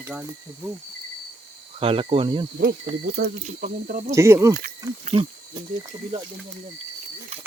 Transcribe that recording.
Galit siya, bro. Akala ko ano yun. Bro, kalibutan sa pangontra, bro. Sige. Hindi sa kabila, dyan, dyan, dyan.